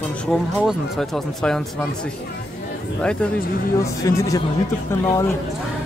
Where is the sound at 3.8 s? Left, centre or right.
Centre.